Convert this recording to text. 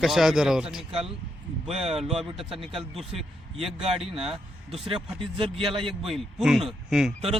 कशा आधारावर? निकाल लॉबीटाचा निकाल दुसरी एक गाडी ना दुसऱ्या फाटीत जर गेला एक बैल पूर्ण तर.